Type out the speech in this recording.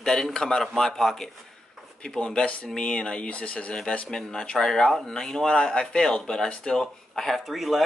That didn't come out of my pocket. People invest in me, and I use this as an investment, and I tried it out, and you know what? I failed, but I have 3 left.